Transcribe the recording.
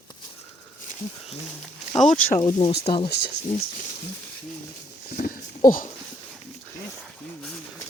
А от ще одно осталося знизу. О!